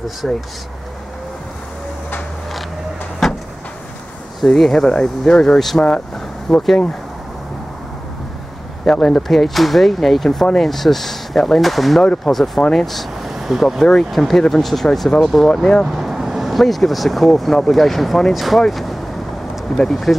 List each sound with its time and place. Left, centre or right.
0.2 s speech: centre
3.2 s vehicle: centre
4.5 s speech: centre
8.9 s speech: centre
9.3 s speech: centre
15.9 s speech: centre